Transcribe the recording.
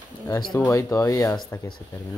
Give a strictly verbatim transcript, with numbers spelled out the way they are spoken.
Estuvo ahí todavía hasta que se terminó.